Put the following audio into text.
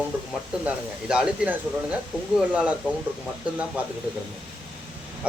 கவுண்டருக்கு மட்டும்தானுங்க. இதை அழுத்தி நான் சொல்கிறேனுங்க, கொங்கு வெள்ளாளர் கவுண்டருக்கு மட்டும்தான் பார்த்துக்கிட்டு இருக்கிறேங்க.